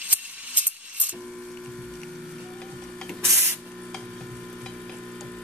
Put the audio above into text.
(no speech)